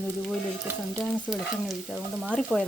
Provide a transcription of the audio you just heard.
Olive oil ഒഴിക്കുക, sometimes വെളിച്ചെണ്ണ ഒഴിക്കുക, അതുകൊണ്ട് മാറിപ്പോയത്.